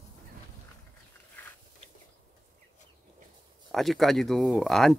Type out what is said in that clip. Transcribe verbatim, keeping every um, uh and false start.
아직까지도 안.